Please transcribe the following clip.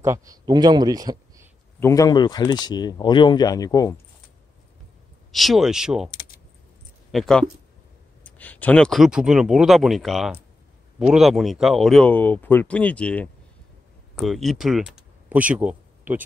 그러니까 농작물 관리 시 어려운 게 아니고 쉬워요, 쉬워. 그러니까 전혀 그 부분을 모르다 보니까 어려워 보일 뿐이지, 그 잎을 보시고 또.